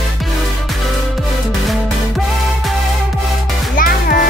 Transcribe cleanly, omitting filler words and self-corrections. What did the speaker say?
Later.